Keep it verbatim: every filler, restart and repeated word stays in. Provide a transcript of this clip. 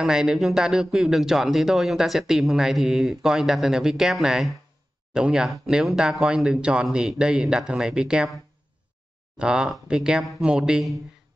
Thằng này nếu chúng ta đưa quy đường chọn thì thôi, chúng ta sẽ tìm thằng này thì coi đặt thằng này v kép này, đúng không nhỉ? Nếu chúng ta coi đường tròn thì đây đặt thằng này v kép. Đó, v kép một đi.